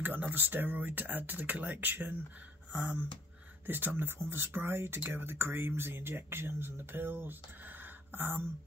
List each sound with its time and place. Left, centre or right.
0.0 s speech: right